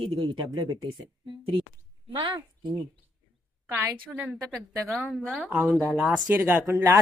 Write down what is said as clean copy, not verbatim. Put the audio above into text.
ఇదిగో ఈ టబ్లో పెట్టేసాను. 3. మా కాయ చూడు ఎంత పెద్దగా ఉందో. అవునరా, లాస్ట్ ఇయర్ కాకుండా.